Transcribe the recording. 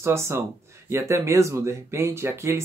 Situação. E até mesmo, de repente, aquele